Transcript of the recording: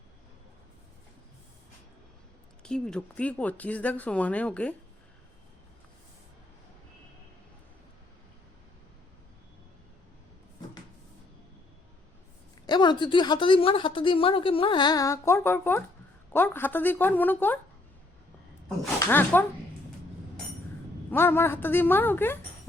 কি বিরক্তি করছিস দেখ সমানে ওকে। এ মনে তুই তুই হাতা দিয়ে মার, হাতা দিয়ে মার ওকে, মার। হ্যাঁ হ্যাঁ, কর কর কর কর, হাতা দিয়ে কর, মনে কর। হ্যাঁ কর, মার মার, হাতা দিয়ে মার ওকে।